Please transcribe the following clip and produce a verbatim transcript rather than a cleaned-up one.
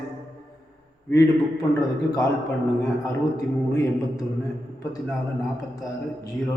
வீடு புக் பண்ணுறதுக்கு கால் பண்ணுங்கள். அறுபத்தி மூணு எண்பத்தொன்று முப்பத்தி நாலு நாற்பத்தாறு ஜீரோ.